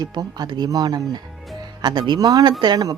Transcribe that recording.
அது விமானம்னு. அந்த விமானத்தில் நம்ம